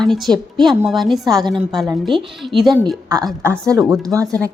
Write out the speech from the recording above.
అని చెప్పి అమ్మవారిని సాగనంపాలండి. ఇదండి అసలు ఉద్వాసన.